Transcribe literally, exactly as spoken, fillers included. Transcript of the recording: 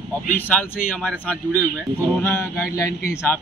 और बीस साल से ही हमारे साथ जुड़े हुए हैं। कोरोना गाइडलाइन के हिसाब।